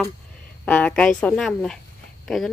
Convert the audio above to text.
Và cây số 5 này, cây số